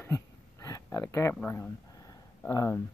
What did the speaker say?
at a campground.